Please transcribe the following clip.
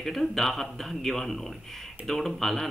එකට 17,000ක් ගෙවන්න ඕනේ. එතකොට බලන්න.